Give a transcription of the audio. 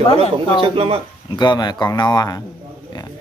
Nó cũng có sức lắm á. Cơm mà còn no hả? Dạ.